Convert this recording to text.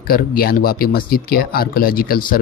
कर ज्ञानवापी मस्जिद के आर्कियोलॉजिकल।